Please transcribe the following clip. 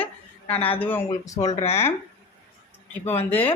நான் அதுவும் உங்களுக்கு சொல்கிறேன். இப்போ வந்து.